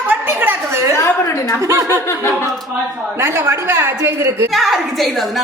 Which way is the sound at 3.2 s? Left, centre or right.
Right.